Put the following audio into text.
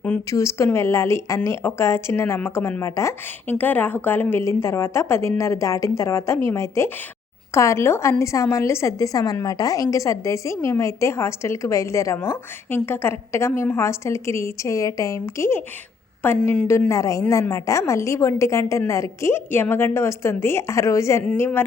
చూసుకొని వెళ్ళాలి అని ఒక చిన్న నమ్మకం అనమాట. ఇంకా రాహుకాలం వెళ్ళిన తర్వాత 10:30 దాటిన తర్వాత మేమైతే కారులో అన్ని సామాన్లు సర్దేశామన్నమాట. ఇంకా సర్దేసి మేమైతే హాస్టల్కి బయలుదేరాము. ఇంకా కరెక్ట్గా మేము హాస్టల్కి రీచ్ అయ్యే టైంకి 12:30 అయిందనమాట. మళ్ళీ 1:30కి యమగండ వస్తుంది. ఆ రోజు అన్నీ మన.